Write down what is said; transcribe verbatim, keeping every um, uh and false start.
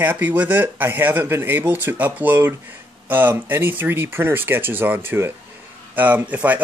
Happy with it. I haven't been able to upload um, any three D printer sketches onto it. Um, if I